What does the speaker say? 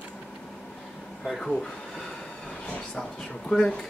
All right, cool. Stop this real quick.